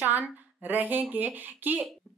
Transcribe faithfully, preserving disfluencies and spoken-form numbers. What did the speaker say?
रहेंगे कि।